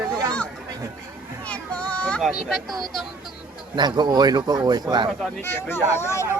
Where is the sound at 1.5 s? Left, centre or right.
Centre.